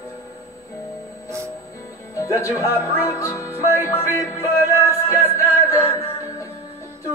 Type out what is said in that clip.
That you uproot my people and scatter them.